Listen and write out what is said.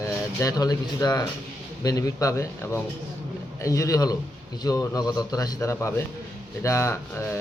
Death হলে কিছুটা benefit পাবে এবং ইনজুরি হলেও কিছু নগদ অর্থরাশি তারা পাবে। এটা।